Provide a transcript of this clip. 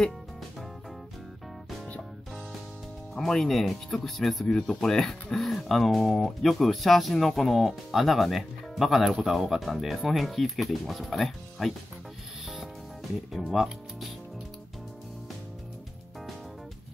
よいしょ。あまりね、きつく締めすぎるとこれ、よくシャーシのこの穴がね、バカなることが多かったんで、その辺気ぃつけていきましょうかね。はい。では。